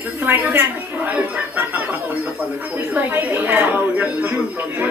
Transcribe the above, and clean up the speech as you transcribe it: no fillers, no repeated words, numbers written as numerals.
Just like that. Oh, we got two.